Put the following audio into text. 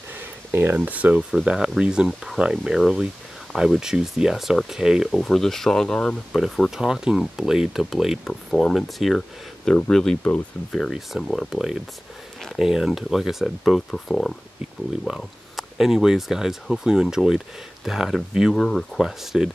And so for that reason, primarily, I would choose the SRK over the Strongarm. But if we're talking blade-to-blade performance here, they're really both very similar blades. And like I said, both perform equally well. Anyways, guys, hopefully you enjoyed that viewer requested.